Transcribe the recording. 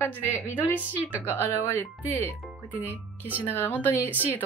感じで緑シートが現れて、こうやってね、消しながら本当にシート。